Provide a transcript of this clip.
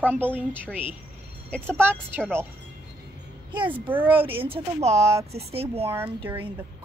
Crumbling tree. It's a box turtle. He has burrowed into the log to stay warm during the